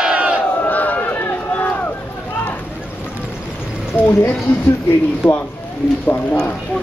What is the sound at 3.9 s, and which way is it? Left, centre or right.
Speech, left.